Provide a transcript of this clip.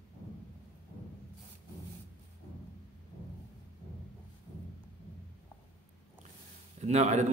عندنا عدد.